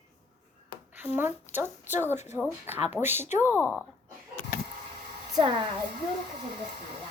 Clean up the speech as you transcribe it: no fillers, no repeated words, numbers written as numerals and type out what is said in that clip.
한번 저쪽으로 가보시죠. 자, 이렇게 생겼습니다.